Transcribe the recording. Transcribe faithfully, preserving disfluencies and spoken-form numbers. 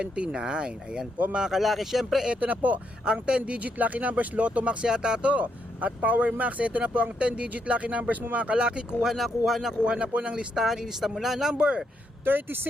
twenty-nine. Ayan po mga kalaki. Siyempre, ito na po ang ten-digit lucky numbers. Lotto Max yata to. At Power Max, ito na po ang ten-digit lucky numbers mo mga kalaki. Kuha na, kuha na, kuha na po ng listahan. Ilista mo na. Number thirty-six.